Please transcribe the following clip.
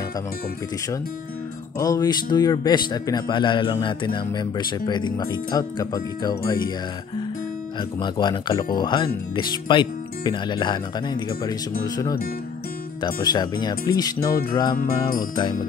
Ka mang kompetisyon. Always do your best at pinapaalala lang natin ang members ay pwedeng makick out kapag ikaw ay gumagawa ng kalokohan despite pinaalalahanan ka na, hindi ka pa rin sumusunod. Tapos sabi niya, please no drama, huwag tayong